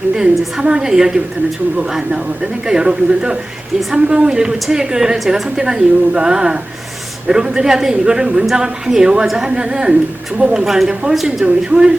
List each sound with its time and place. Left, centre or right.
0.2 s a woman's voice: centre
10.6 s a woman's voice: centre
11.4 s a woman's voice: centre